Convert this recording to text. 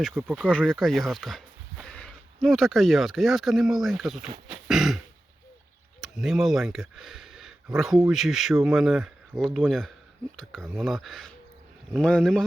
Покажу, яка ягодка. Ну, така ягодка. Ягодка не маленька тут. Не маленька. Враховуючи, що в мене ладоня, ну така, вона у мене не.